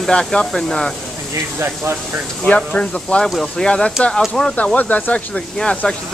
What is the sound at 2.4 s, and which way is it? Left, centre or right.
Speech, left.